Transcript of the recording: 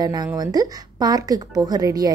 நாங்கள் வந்து பார்க்குக்கு போக ரெடி.